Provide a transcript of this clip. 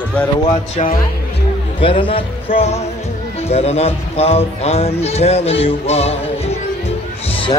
You better watch out, you better not cry, better not pout, I'm telling you why.